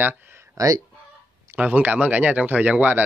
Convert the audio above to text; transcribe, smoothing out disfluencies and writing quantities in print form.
Đấy. Rồi, Phương cảm ơn cả nhà trong thời gian qua đã.